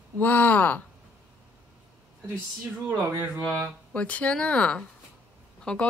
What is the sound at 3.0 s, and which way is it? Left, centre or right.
Speech, right.